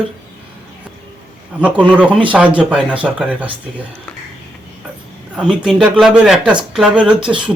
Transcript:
আমরা কোনো রকমই সাহায্য পাই না সরকারের কাছ থেকে। আমি তিনটা ক্লাবের একটা ক্লাবের হচ্ছে।